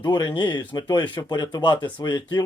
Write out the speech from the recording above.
Дурені, з метою, щоб порятувати своє тіло.